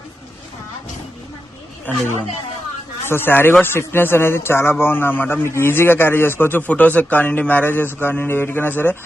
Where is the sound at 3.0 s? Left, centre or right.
Left.